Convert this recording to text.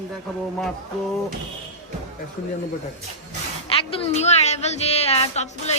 দেখাবো মাত্র 199 টাকা। একদম নিউ অ্যারাইভাল যে টপসগুলো।